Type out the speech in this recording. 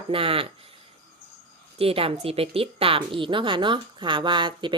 หน้า เจดำสิไปติดตามอีกเนาะค่ะเนาะค่ะว่าสิไป